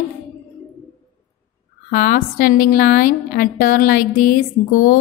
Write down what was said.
Half standing line and turn like this, go.